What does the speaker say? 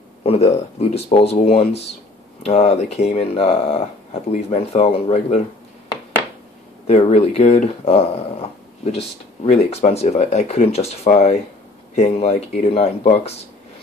One of the blue disposable ones. They came in, I believe, menthol and regular. They're really good. They're just really expensive. I couldn't justify paying like $8 or $9.